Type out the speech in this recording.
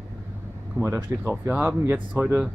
Guck mal, da steht drauf. Wir haben jetzt heute